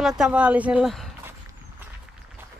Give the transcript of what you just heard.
Tavallisella.